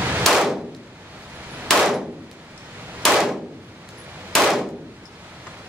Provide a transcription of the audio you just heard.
(no speech)